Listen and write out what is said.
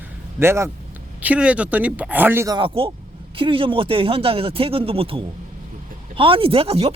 내가 키를 해줬더니 멀리 가갖고 키를 잊어먹었대요. 현장에서 퇴근도 못하고. 아니, 내가 옆.